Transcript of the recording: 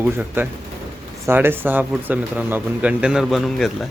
बघू शकताय, 6.5 फूटचा मित्रांनो आपण कंटेनर बनवून घेतला.